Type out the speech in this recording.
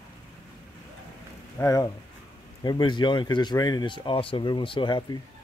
I know. Everybody's yelling because it's raining. It's awesome. Everyone's so happy.